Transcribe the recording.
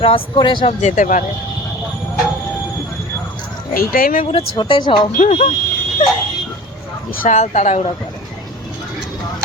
Cross করে সব যেতে পারে। এই টাইমে পুরো ছোটে সব, বিশাল তাড়াহুড়ো করে।